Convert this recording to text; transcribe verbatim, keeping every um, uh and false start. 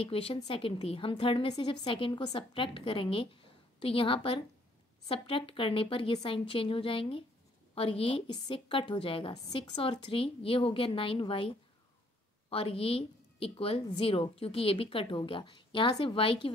Equation second थी। हम third में से जब सेकंड को सब्ट्रैक्ट करेंगे तो यहाँ पर सब्ट्रैक्ट करने पर ये साइन चेंज हो जाएंगे और ये इससे कट हो जाएगा। सिक्स और थ्री ये हो गया नाइन वाई और ये इक्वल ज़ीरो, क्योंकि ये भी कट हो गया। यहाँ से वाई की।